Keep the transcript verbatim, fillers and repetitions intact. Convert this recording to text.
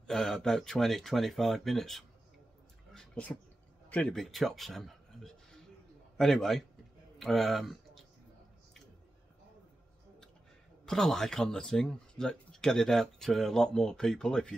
Uh, about twenty, twenty-five minutes. That's a pretty big chops, them. Anyway, um, put a like on the thing. Let get it out to a lot more people if you.